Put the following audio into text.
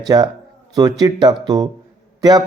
चोचीत टाकतो. त्या.